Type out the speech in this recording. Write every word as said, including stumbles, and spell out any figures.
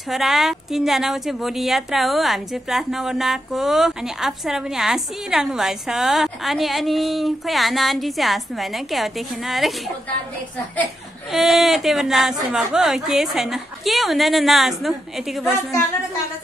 छोरा तिनजनाको चाहिँ भोलि यात्रा हो। हामी चाहिँ प्रार्थना गर्न आएको। अनि अप्सरा पनि हाँसिराख्नु भएछ। अनि अनि खोइ हाना आन्टी चाहिँ हाँस्नु भएन क्या हो, देखेन अरे। ए त्यही भएर नहाँस्नु भएको, केही छैन, के हुँदैन, नहाँस्नु, यतिकै बस्नु।